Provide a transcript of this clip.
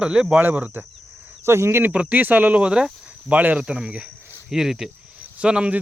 ಅಲ್ಲಿ ಬಾಳೆ ಬರುತ್ತೆ. ಸೊ ಹೀಗೆ ನೀವು ಪ್ರತಿ ಸಾಲಲ್ಲೂ ಹೋದರೆ ಬಾಳೆ ಇರುತ್ತೆ ನಮಗೆ ಈ ರೀತಿ. ಸೊ ನಮ್ದು.